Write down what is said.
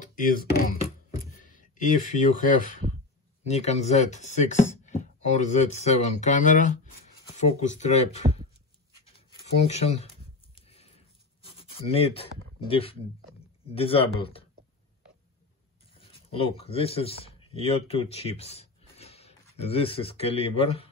Is on. If you have Nikon Z6 or Z7 camera, focus trap function need disabled. Look, this is your two chips. This is caliber.